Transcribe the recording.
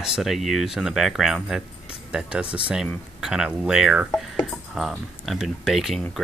That I use in the background that does the same kind of layer. I've been baking.